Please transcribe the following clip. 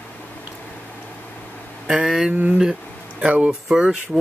And our first